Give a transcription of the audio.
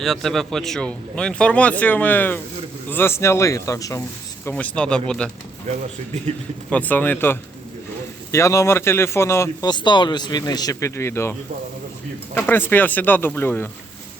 Я тебе почув. Ну, інформацію ми засняли, так що комусь треба буде. Для лошадей. Пацани, то я номер телефону оставлю свій нижче під відео. Та, в принципі, я завжди дублюю.